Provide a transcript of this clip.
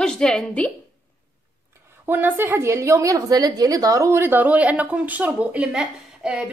واجدة عندي. والنصيحة ديال اليوم يا الغزالات ديالي، ضروري ضروري انكم تشربوا الماء.